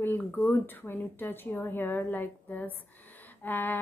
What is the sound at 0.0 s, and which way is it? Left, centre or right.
A woman's voice, left.